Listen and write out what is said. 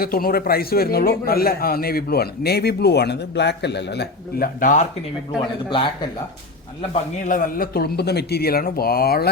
90 price വരുന്നുള്ളൂ. നല്ല navy blue ആണ്, നേവി ബ്ലൂ ആണ്. ഇത് ബ്ലാക്ക് അല്ലല്ലോ, അല്ലേ? ഇല്ല, dark navy blue ആണ് ഇത്, ബ്ലാക്ക് അല്ല. നല്ല ഭംഗിയുള്ള നല്ല തുളുമ്പുന്ന മെറ്റീരിയലാണ്. വളരെ.